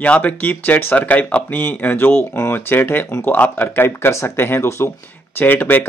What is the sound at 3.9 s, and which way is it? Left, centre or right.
Speech, left.